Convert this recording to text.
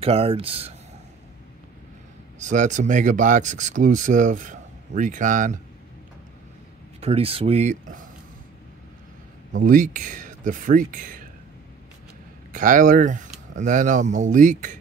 Cards. So that's a Megabox exclusive. Recon. Pretty sweet. Malik the Freak. Kyler. And then a Malik.